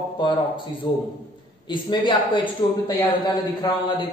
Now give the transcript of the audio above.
Peroxisome. इसमें भी आपको H2O2 तैयार होता है दिख रहा होगा।